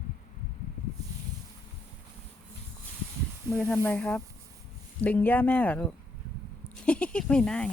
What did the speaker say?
มือทำอะไรครับ ดึงหญ้าแม่เหรอลูก ไม่น่า